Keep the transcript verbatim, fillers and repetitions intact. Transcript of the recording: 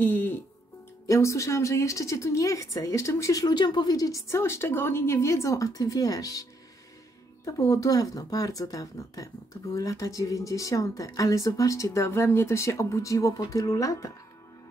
I ja usłyszałam, że jeszcze cię tu nie chcę, jeszcze musisz ludziom powiedzieć coś, czego oni nie wiedzą, a ty wiesz. To było dawno, bardzo dawno temu. To były lata dziewięćdziesiąte, ale zobaczcie, we mnie to się obudziło po tylu latach.